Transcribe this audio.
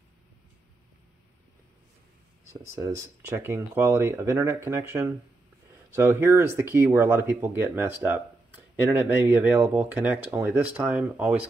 So it says checking quality of internet connection. So here is the key where a lot of people get messed up. Internet may be available, connect only this time, always.